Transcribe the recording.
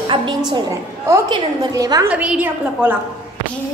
அப்படின்னு சொல்கிறேன். ஓகே நண்பர்களே, வாங்க வீடியோக்குள்ளே போகலாம்.